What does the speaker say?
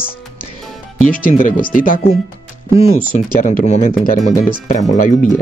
Ești îndrăgostit acum? Nu sunt chiar într-un moment în care mă gândesc prea mult la iubire.